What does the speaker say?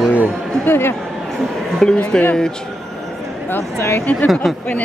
Blue. Yeah. Blue stage. Oh, sorry.